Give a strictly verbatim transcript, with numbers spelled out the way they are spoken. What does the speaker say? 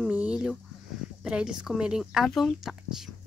Milho, pra eles comerem à vontade.